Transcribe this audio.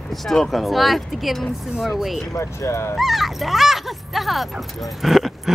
It's still kind of light. So I have to give him some more weight. Too much, Stop!